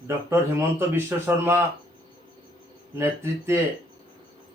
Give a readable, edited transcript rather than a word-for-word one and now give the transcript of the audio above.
Doctor Himanta Biswa Sarma নেতৃত্বে।